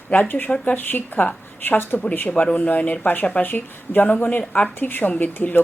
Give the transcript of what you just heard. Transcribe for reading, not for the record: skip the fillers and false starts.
রাজ্য সরকার শিক্ষা, স্বাস্থ্য পরিষেবার উন্নয়নের পাশাপাশি জনগণের আর্থিক সমৃদ্ধির।